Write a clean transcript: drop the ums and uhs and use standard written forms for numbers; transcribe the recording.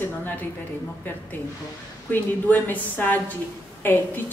Non arriveremo per tempo. Quindi due messaggi etici.